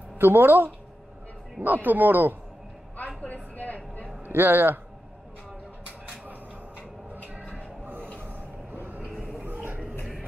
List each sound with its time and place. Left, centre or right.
0.2 s speech: right
3.5 s vehicle: left
4.3 s speech: right
8.7 s vehicle: right
9.2 s a sound: right